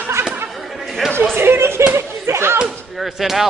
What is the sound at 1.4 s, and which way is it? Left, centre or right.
Speech, right.